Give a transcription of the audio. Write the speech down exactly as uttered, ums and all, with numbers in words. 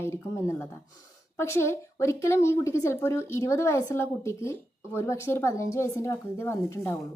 ആയിരിക്കും എന്നുള്ളതാണ്. പക്ഷേ ഒരിക്കലും ഈ കുട്ടിക്ക് ചിലപ്പോൾ ഒരു ഇരുപത് വയസ്സുള്ള കുട്ടിക്ക് ഒരു പക്ഷേ ഒരു പതിനഞ്ച് വയസ്സിന്റെ പക്വത വന്നിട്ടുണ്ടാവുള്ളൂ.